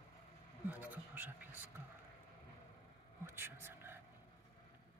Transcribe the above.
Matko Boża Piaskowa, módl się za nami.